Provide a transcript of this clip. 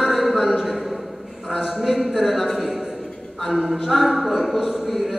Il Vangelo, trasmettere la fede, annunciarlo e costruire.